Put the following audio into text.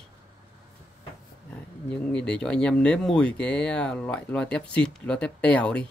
Đấy, nhưng để cho anh em nếm mùi cái loại loa tép xịt, loa tép tèo đi.